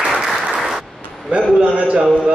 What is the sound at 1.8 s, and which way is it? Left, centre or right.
Speech, right.